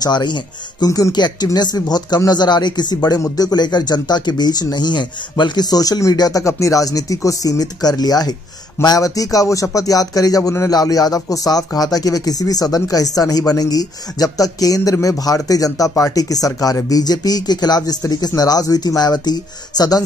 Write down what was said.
चाह रही हैं, क्योंकि उनकी एक्टिवनेस भी बहुत कम नजर आ रही है, किसी बड़े मुद्दे को लेकर जनता के बीच नहीं है, बल्कि सोशल मीडिया तक अपनी राजनीति को सीमित कर लिया है। मायावती का वो शपथ याद करी जब उन्होंने लालू यादव को साफ कहा था कि वे किसी भी सदन का हिस्सा नहीं बनेंगी जब तक केंद्र में भारतीय जनता पार्टी की सरकार है। बीजेपी के खिलाफ जिस तरीके से नाराज हुई थी मायावती, सदन।